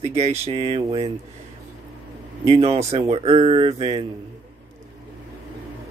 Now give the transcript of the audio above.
Investigation when, you know what I'm saying, with Irv and